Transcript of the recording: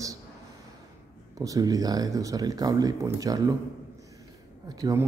Posibilidades de usar el cable y poncharlo. Aquí vamos.